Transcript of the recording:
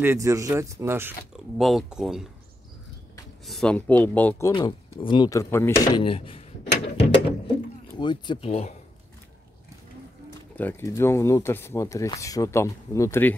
Держать наш балкон. Сам пол балкона внутрь помещения будет тепло. Так, идем внутрь смотреть, что там внутри.